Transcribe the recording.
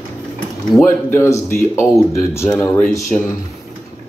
What does the older generation